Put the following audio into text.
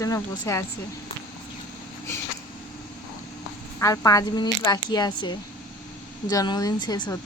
জন্য বসে আছে। আর 5 মিনিট বাকি আছে জন্মদিন শেষ হতে।